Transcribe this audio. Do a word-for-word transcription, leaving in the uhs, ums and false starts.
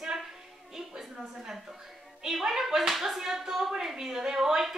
Y pues no se me antoja. Y bueno, pues esto ha sido todo por el video de hoy.